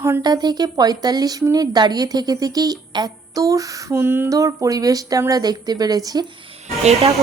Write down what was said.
ঘন্টা থেকে 45 মিনিট দাঁড়িয়ে থেকে থেকেই এত সুন্দর পরিবেশটা আমরা দেখতে পেরেছি। এটা।